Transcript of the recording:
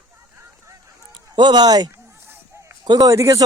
ও ভাই, কই গো, এদিকে এসো।